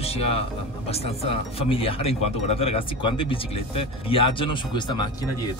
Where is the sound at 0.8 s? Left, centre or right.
Left.